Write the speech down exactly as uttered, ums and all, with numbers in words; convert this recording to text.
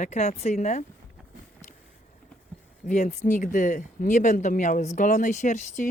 Rekreacyjne, więc nigdy nie będą miały zgolonej sierści.